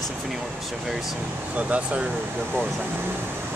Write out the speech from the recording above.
Symphony Orchestra very soon. So that's your goals right now.